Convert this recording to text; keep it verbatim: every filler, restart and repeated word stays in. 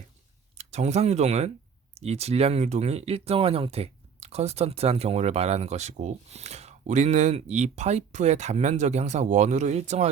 정상 유동은 이 질량 유동이 일정한 형태, constant한 경우를 말하는 것이고 우리는 이 파이프의 단면적이 항상 원으로 일정하게.